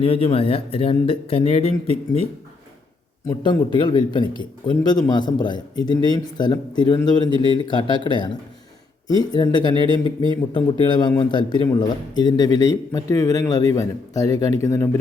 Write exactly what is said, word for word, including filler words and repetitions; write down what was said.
അനുയോജ്യമായ രണ്ട് Canadian pygmy മുട്ടൻകുട്ടികൾ വിൽപ്പനയ്ക്ക്. ഒൻപത് മാസം പ്രായം. ഇതിന്റെയും സ്ഥലം തിരുവനന്തപുരം ജില്ലയിൽ കാട്ടാക്കടയാണ്. ഈ രണ്ട് കനേഡിയൻ പിഗ്മി മുട്ടൻകുട്ടികളെ വാങ്ങുവാൻ താല്പര്യമുള്ളവർ ഇതിന്റെ വിലയും മറ്റു വിവരങ്ങൾ അറിയുവാനും താഴെ കാണിക്കുന്ന നമ്പർ.